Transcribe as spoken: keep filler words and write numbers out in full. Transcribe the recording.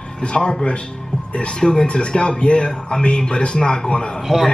This hard brush is still getting to the scalp, yeah. I mean, but it's not gonna harm.